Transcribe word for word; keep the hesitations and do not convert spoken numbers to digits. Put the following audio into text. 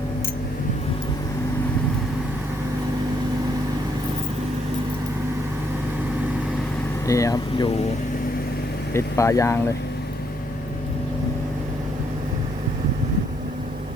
นี่ครับอยู่ ติดป่ายางเลย